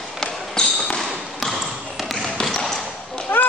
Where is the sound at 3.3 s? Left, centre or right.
Left.